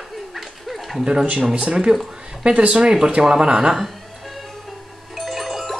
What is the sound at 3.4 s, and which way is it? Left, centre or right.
Speech, right.